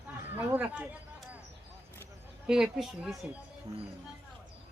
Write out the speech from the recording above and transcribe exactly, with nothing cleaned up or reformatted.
नाही उरकलं. ही काय पिशवी घेशील. हम्म.